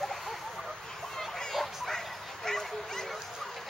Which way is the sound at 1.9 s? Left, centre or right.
Centre.